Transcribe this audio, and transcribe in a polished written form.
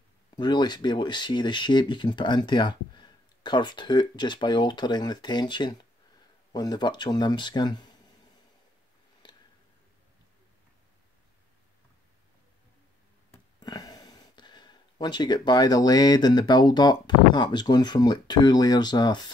Really be able to see the shape you can put into a curved hook just by altering the tension on the virtual nymph skin. Once you get by the lead and the build up, that was going from like two layers of